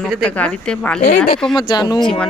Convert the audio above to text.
একটা গাড়িতে বালি। এই দেখো আমার জানু।